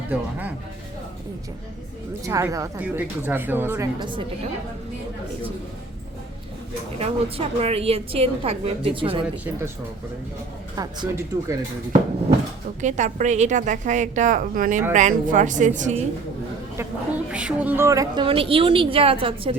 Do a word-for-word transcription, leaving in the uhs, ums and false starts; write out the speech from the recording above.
দেওয়া, হ্যাঁ। এই যে ঝাড় দেওয়া থাকবে। কিউট একটু ঝাড় দেওয়া আছে সুন্দর একটা সেট এটা। এই যে। এটা হচ্ছে আপনার ইয়ে চেন থাকবে পেছনের যে পিছনের দিকে। চেনটা সহ করে। আচ্ছা। টোয়েন্টি টু ক্যারেটের ভিতরে। ওকে, তারপরে এটা দেখায় একটা মানে আর একটা ব্র্যান্ড wow। ফার্সেচি। এটা খুব সুন্দর একটা, মানে ইউনিক যারা চাচ্ছেন।